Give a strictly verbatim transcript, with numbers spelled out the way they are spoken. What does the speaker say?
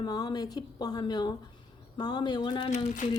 마음에 기뻐하며 마음에 원하는 길.